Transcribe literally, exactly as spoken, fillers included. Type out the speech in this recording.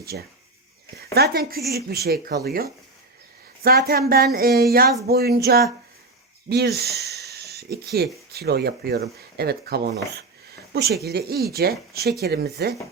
Zaten küçücük bir şey kalıyor. Zaten ben e, yaz boyunca bir iki kilo yapıyorum. Evet, kavanoz. Bu şekilde iyice şekerimizi.